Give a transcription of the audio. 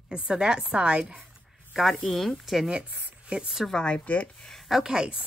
And so that side got inked and it survived it. Okay,